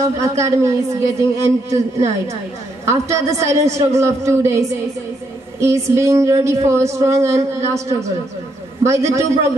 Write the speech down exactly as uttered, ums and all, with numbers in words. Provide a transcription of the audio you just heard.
Of Academy is getting end tonight. After the silent struggle of two days, is being ready for a strong and last struggle. By the two programs.